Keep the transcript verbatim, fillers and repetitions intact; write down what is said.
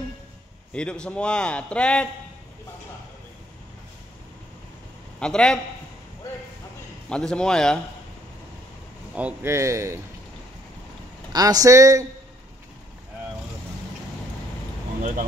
Hidup semua. Trek. Atret. Mati semua ya. Oke. A C.